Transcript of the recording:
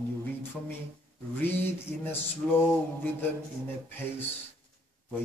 You read for me, read in a slow rhythm, in a pace where